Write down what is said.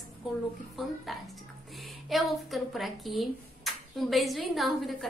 Ficou um look fantástico. Eu vou ficando por aqui. Um beijo enorme no coração.